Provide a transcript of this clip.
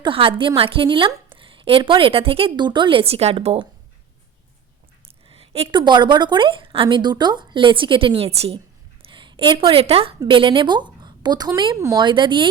একটু হাত দিয়ে মাখিয়ে নিলাম। এরপর এটা থেকে দুটো লেচি কাটবো। একটু বড় বড় করে আমি দুটো লেচি কেটে নিয়েছি। এরপর এটা বেলে নেব। প্রথমে ময়দা দিয়েই।